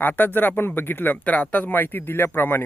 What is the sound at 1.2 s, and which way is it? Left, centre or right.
Speech, left.